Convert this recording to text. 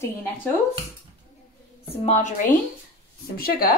Stinging nettles, some margarine, some sugar.